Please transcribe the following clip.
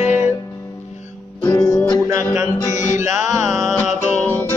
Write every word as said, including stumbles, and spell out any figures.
Un acantilado.